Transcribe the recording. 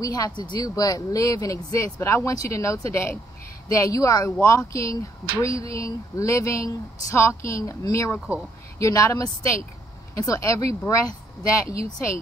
We have to do but live and exist. But I want you to know today that you are a walking, breathing, living, talking miracle. You're not a mistake. And so every breath that you take,